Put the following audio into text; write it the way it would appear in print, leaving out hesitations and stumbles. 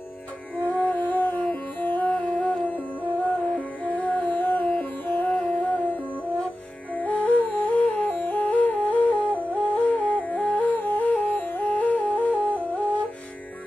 (no speech)